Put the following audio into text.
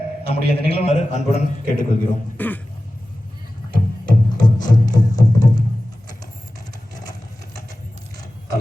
நம்முடைய இந்த நிகழ்வு அன்புடன் கேட்டுக்கொள்கிறோம்.